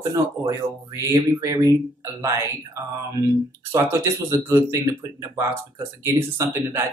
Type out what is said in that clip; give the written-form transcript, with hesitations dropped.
Coconut oil, very, very light. So I thought this was a good thing to put in the box because, again, this is something that I